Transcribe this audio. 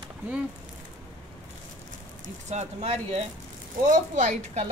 एक साथ मारी है, ऑफ वाइट colour.